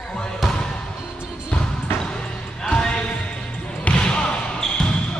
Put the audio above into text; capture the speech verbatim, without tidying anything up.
Nice.